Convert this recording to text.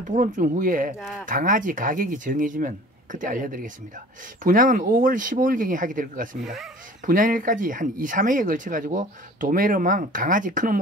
보름쯤 후에 강아지 가격이 정해지면 그때 알려드리겠습니다. 분양은 5월 15일경에 하게 될 것 같습니다. 분양일까지 한 2, 3회에 걸쳐 가지고 도베르만 강아지 크는.